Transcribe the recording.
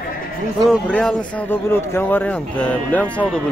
Xo'p, realni savdo bo'layotgan varianti. Bular ham savdo.